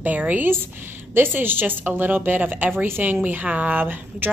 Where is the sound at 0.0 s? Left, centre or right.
Right.